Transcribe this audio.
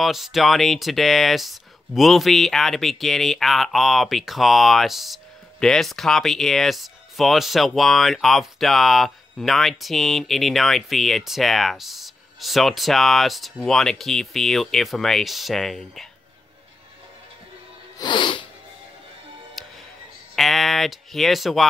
Starting to this movie at the beginning at all because this copy is version 1 of the 1989 VHS. So just wanna give you information. And here's what